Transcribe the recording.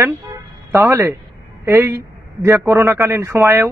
তাহলে এই যে করোনাকালীন সময়েও।